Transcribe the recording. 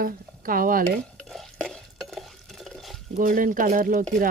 కావాలి, గోల్డెన్ కలర్లోకి.